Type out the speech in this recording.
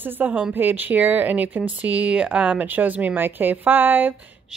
This is the home page here, and you can see it shows me my K5.